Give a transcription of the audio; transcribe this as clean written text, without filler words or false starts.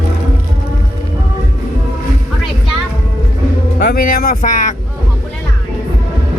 อะไรจ้า เรามีแนวมาฝาก เออขอบคุณหลายๆ